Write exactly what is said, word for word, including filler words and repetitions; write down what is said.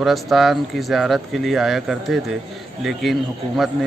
कब्रिस्तान की ज़ियारत के लिए आया करते थे, लेकिन हुकूमत ने।